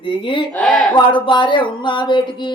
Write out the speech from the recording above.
దిగి వాడు భార్య ఉన్న వేటికి.